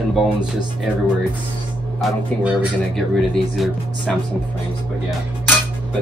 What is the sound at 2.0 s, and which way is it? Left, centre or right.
Speech, centre.